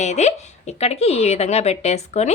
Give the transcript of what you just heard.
అనేది ఇక్కడికి ఈ విధంగా పెట్టేసుకొని.